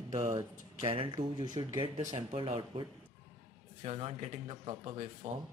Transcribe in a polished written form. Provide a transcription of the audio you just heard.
The channel 2, you should get the sampled output. If you are not getting the proper waveform,